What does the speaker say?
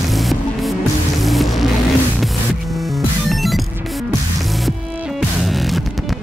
(no speech)